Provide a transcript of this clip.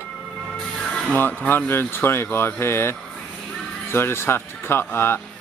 Marked 125 here, so I just have to cut that.